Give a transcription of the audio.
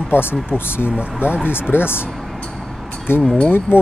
Passando por cima da Via Expressa, que tem muito